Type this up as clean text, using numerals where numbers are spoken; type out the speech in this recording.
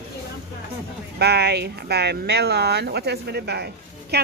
Buy melon. What else did I buy?